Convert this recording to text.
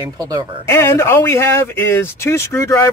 Pulled over. And all we have is two screwdrivers.